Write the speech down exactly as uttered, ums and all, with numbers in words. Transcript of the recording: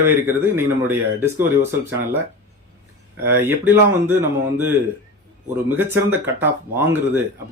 இருக்கிறது. இன்னைக்கு நம்மளுடைய discover your self சேனல்ல எப்படிலாம் வந்து நம்ம வந்து ஒரு மிகச்சிறந்த கட் ஆஃப் வாங்குறது.